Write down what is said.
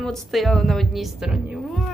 От стояла на одній стороні.